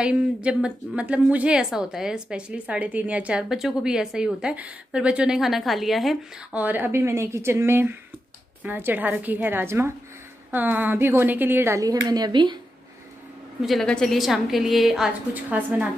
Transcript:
Time जब मतलब मुझे ऐसा होता है स्पेशली 3:30 या 4, बच्चों को भी ऐसा ही होता है, पर बच्चों ने खाना खा लिया है। और अभी मैंने किचन में चढ़ा रखी है राजमा, भिगोने के लिए डाली है मैंने अभी। मुझे लगा चलिए शाम के लिए आज कुछ खास बनाते।